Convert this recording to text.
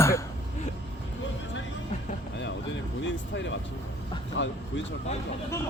아니야, 어제는 본인 스타일에 맞추는 거야. 다 본인처럼 빠른 줄 알아.